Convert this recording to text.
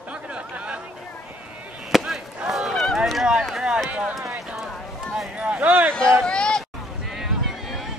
Hey, you're right, Dalton. Hey, you're right. All right, bud.